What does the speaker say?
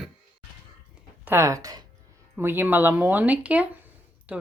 Так, мої маламоники. То